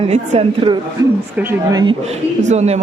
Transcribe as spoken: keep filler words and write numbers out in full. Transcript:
Центр, скажіть мені, зони.